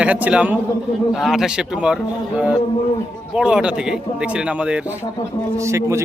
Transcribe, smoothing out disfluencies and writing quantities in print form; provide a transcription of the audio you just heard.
দেখাচ্ছিলাম 28 সেপ্টেম্বর বড়হাটা থেকে দেখছিলেন আমাদের শেখ মুজিব।